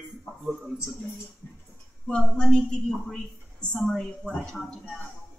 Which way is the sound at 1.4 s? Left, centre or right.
Left.